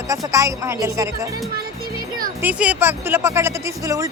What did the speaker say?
कसं काय हँडल करायचं? मला ते वेगळं. TC तुला पकडलं तर TC तुला उलट.